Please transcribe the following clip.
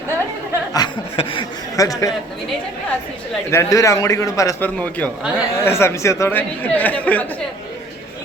മറ്റേ വിനയ് ചേട്ടൻ as usual അടിപൊളി. രണ്ടുപേരും അങ്ങോട്ടും ഇങ്ങോട്ടും പരസ്പരം നോക്കിയോ സംശയത്തോടെ? പക്ഷേ.